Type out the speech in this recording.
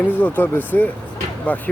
Deniz otobüsü. Bak.